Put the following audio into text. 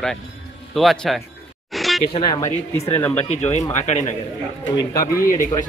रहा है तो अच्छा है। लोकेशन है हमारी तीसरे नंबर की जो है महाकाली नगर, तो इनका भी डेकोरेशन।